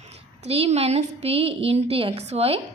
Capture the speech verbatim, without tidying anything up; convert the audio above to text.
three minus p into x y.